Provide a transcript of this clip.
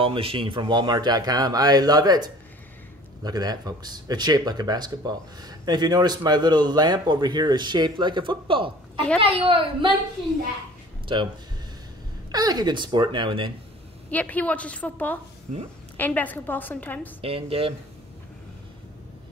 Machine from Walmart.com. I love it. Look at that, folks. It's shaped like a basketball. And if you notice, my little lamp over here is shaped like a football. I thought you already mentioned that. So, I like a good sport now and then. Yep, he watches football and basketball sometimes. And